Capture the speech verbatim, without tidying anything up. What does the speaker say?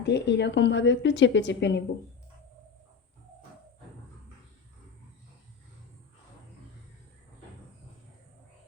দিয়ে এরকমভাবে একটু চেপে চেপে নেব।